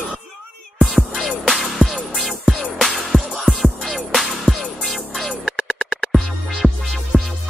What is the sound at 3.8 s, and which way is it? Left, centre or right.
Music, centre.